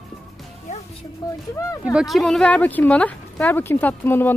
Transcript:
Yok, sporcu mu? Bir bakayım onu, ver bakayım bana. Ver bakayım tatlım onu bana.